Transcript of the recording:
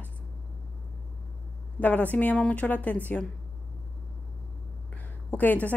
La verdad sí me llama mucho la atención. Ok, entonces.